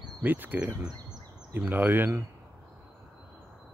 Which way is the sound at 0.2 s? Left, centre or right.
Right.